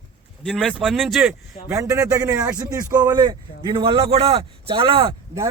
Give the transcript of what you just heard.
దీని మీద స్పందించి వెంటనే తగిన యాక్షన్ తీసుకోవాలి. దీనివల్ల కూడా చాలా.